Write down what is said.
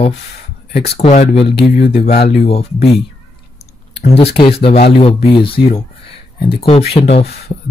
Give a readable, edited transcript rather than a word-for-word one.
Of x squared will give you the value of b. In this case, the value of b is 0, and the coefficient of